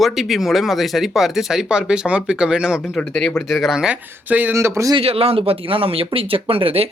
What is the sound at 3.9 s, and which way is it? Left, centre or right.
Speech, right.